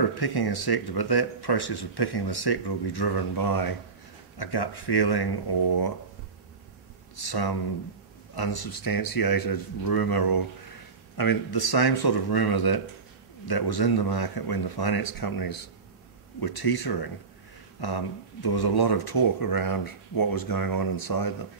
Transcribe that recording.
Picking a sector, but that process of picking the sector will be driven by a gut feeling or some unsubstantiated rumour, or, I mean, the same sort of rumour that was in the market when the finance companies were teetering. There was a lot of talk around what was going on inside them.